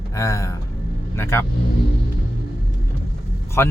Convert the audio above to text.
นะครับ